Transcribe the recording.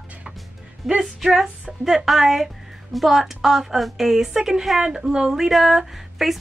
This dress that I bought off of a secondhand Lolita Facebook.